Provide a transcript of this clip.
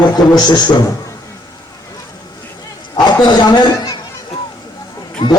বক্তব্য শেষ করব। আপনারা জানেন।